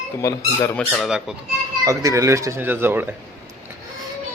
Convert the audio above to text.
तुम्हाला धर्मशाळा दाखवतो, अगदी रेल्वे स्टेशनच्या जवळ आहे.